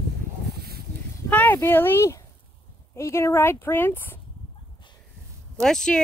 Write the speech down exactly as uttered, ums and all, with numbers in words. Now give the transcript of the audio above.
Hi, Billy. Are you gonna ride Prince? Bless you.